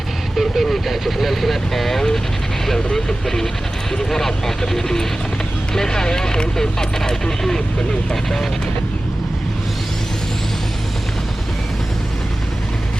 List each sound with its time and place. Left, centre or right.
0.3 s speech: centre